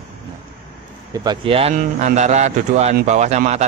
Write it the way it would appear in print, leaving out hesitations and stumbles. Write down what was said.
Di bagian antara dudukan bawah sama atas.